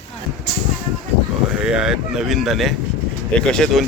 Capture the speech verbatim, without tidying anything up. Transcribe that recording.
बघा, हे आहेत नवीन धने. हे कसे दोन?